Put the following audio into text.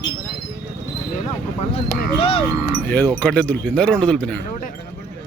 ఏది ఒక్కటే దులిపిందా, రెండు దులిపినా?